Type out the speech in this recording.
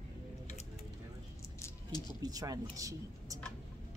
People be trying to cheat.